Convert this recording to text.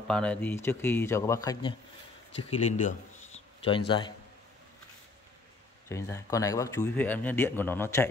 Paradi trước khi cho các bác khách nhé, trước khi lên đường cho anh dây. Cho anh dây. Con này các bác chú ý hộ em nhé, điện của nó chạy.